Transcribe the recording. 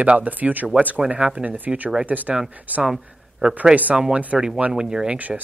About the future, what's going to happen in the future. Write this down, pray Psalm 131 when you're anxious.